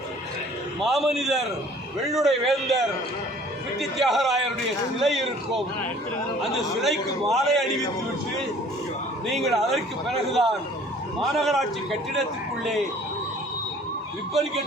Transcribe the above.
மாமனிதர் வெள்ளுடை வேந்தர் பிட்டி தியாகராயருடைய சிலை இருக்கும். அந்த சிலைக்கு மாலை அணிவித்துவிட்டு நீங்கள் அதற்கு பிறகுதான் மாநகராட்சி கட்டிடத்துக்குள்ளே ரிப்பன்.